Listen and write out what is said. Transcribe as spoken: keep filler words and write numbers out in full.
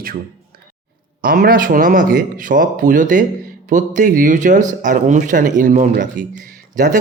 কিছু। আমরা সোনামাকে সব পুজোতে, প্রত্যেক রিচুয়ালস আর অনুষ্ঠানে ইনভলভ রাখি, যাতে।